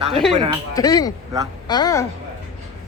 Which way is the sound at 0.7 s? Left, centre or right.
Centre.